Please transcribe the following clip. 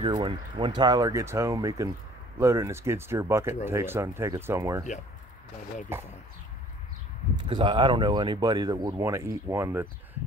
When Tyler gets home, he can load it in a skid steer bucket and take it somewhere. Yeah, that'll be fine. Because I don't know anybody that would want to eat one that